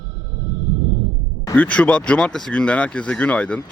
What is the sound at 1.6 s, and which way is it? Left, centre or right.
Speech, centre.